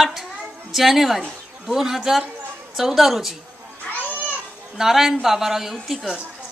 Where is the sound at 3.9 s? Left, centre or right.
Left.